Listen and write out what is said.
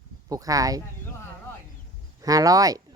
ผู้ขาย 500